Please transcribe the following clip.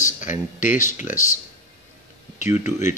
And tasteless due to its